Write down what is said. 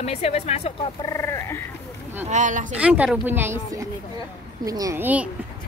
Mese wis masuk koper. Alah sing karo punya isi. Punya.